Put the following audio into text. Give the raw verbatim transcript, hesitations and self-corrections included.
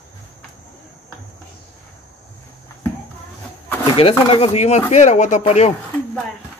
Si querés andar a conseguir más piedra, voy a tapar yo. Vaya.